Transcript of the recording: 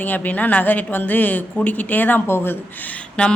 அப்படின்னா நகை ரேட் வந்து கூடிக்கிட்டே தான் போகுது. நம்ம.